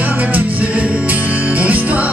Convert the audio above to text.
Mon histoire.